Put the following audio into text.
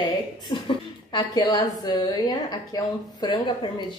Aqui é lasanha, aqui é um frango à parmegiana.